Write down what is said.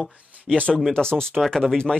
e a sua argumentação se torna cada vez mais